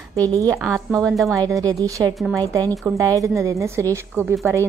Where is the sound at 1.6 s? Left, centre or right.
Right.